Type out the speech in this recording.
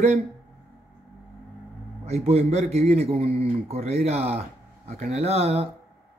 Ahí pueden ver que viene con corredera acanalada.